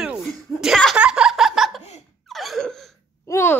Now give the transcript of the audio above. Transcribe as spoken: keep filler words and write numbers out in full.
One.